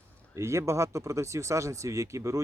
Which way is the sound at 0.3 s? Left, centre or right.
Right.